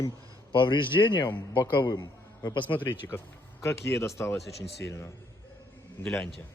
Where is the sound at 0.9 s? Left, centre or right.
Left.